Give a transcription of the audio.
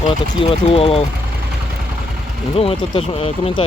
Отакий от Ловол. Думаю, тут теж коментарі.